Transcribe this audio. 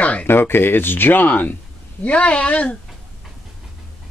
Okay, it's John. Yeah.